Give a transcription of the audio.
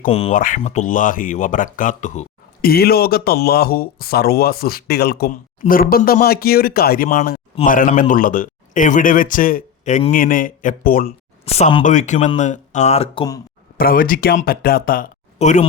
വറഹ്മത്തുള്ളാഹി വബറകാതുഹു. ഈ ലോകത്ത് അല്ലാഹു സർവ സൃഷ്ടികൾക്കും നിർബന്ധമാക്കിയ ഒരു കാര്യമാണ് മരണമെന്നുള്ളത്. എവിടെ വെച്ച്, എങ്ങനെ, എപ്പോൾ സംഭവിക്കുമെന്ന് ആർക്കും പ്രവചിക്കാൻ പറ്റാത്ത ഒരു